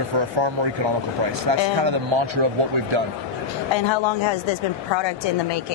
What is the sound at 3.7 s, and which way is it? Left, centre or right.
Speech, left.